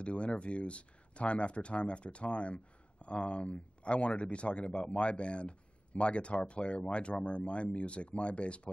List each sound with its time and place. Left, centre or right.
0.0 s speech: left